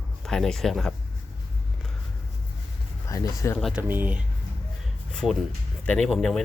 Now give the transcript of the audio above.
ภายในเครื่องนะครับ ภายในเครื่องก็จะมี ฝุ่น แต่นี่ผมยังไม่